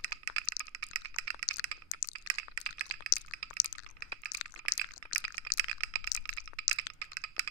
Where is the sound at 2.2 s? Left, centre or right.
Right.